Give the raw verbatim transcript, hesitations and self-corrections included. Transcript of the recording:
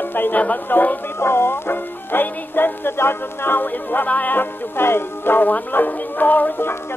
They never sold before. Eighty cents a dozen now is what I have to pay. So I'm looking for a chicken.